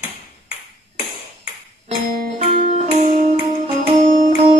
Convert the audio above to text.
(no speech)